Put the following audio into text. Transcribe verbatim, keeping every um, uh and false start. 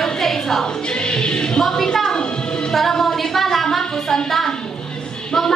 एउटै छ। म पिता हुँ, तर म नेपाल आमाको सन्तान हुँ। म।